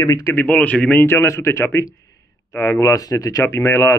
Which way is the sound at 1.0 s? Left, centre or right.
Left.